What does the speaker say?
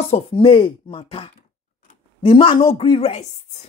Of May matter. The man no gree rest.